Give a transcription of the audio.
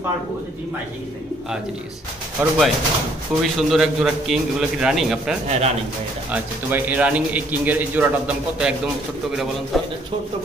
পারবো, যে ডিম আইসে গেছে। আচ্ছা ঠিক আছে। ফারুক ভাই, খুবই সুন্দর এক জোড়া কিং, এগুলো কি রানিং আপনার? হ্যাঁ রানিং ভাই এটা। আচ্ছা, তো ভাই এই রানিং এই কিং এর এই জোড়াটার দাম কত, একদম ছোট্ট করে বলেন তো? এটা ছোট্ট।